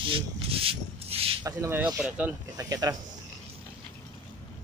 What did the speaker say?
Casi no me veo por el sol que está aquí atrás.